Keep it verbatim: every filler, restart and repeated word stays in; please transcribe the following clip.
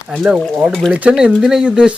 അല്ല, ഓ- വെളിച്ചെണ്ണ എന്തിനാ ഈ ഉദ്ദേശിച്ചത്?